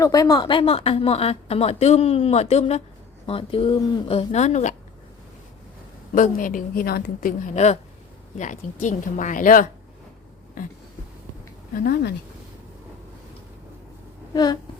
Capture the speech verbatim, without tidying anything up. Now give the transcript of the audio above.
ลูกไปเหมาะไปเหมาะอ่ะเหมาะอ่ะอ่ะเหมาะตึมเหมาะตึมเนาะเหมาะตึมเออนอนลูกละ เบิ่งแม่ดึงที่นอนตึงๆให้เด้อ อีหละจริงๆทำไมเด้อ อ่ะ เอานอนมานี่ เออ